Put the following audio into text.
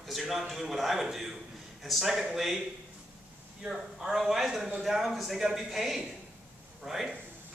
Because they're not doing what I would do. And secondly, your ROI is going to go down because they got to be paid, right?